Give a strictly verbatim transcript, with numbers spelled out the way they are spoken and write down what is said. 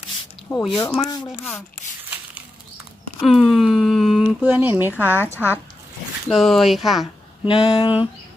โหเยอะมากเลยค่ะ อืม เพื่อนเห็นไหมคะ ชัด เลยค่ะหนึ่ง